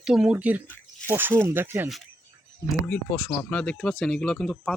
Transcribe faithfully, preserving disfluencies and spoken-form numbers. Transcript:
তো মুরগির পশম দেখেন, মুরগির পশম আপনারা দেখতে পাচ্ছেন, এগুলো কিন্তু।